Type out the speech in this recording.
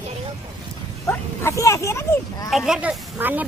और हंसी ऐसी है ना कि एग्जैक्ट मानने।